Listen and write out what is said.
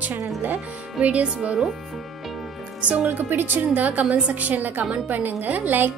சேனலில் வீடியோஸ் வரும். ஸோ உங்களுக்கு பிடிச்சிருந்தா கமெண்ட் செக்ஷனில் கமெண்ட் பண்ணுங்கள், லைக்.